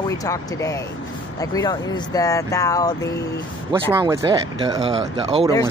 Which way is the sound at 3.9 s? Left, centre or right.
Centre.